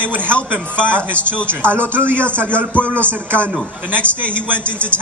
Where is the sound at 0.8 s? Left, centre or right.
Right.